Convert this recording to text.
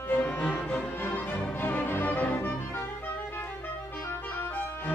(no speech)